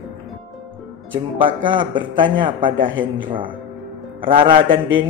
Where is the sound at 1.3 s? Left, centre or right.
Centre.